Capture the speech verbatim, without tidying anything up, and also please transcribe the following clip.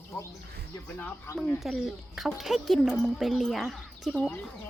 มึงจะเขาแค่กินนมมึงไปเลียจิโม